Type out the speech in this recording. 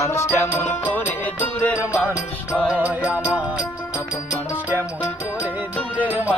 মানুষ কেমন করে দূরের মানুষ হয়, আমার আপন মানুষ কেমন করে দূরের।